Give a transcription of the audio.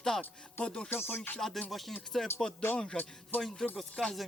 Tak, podążam twoim śladem, właśnie chcę podążać twoim drogowskazem.